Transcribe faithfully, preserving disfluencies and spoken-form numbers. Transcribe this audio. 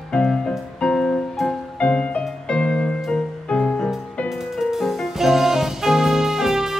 (no speech)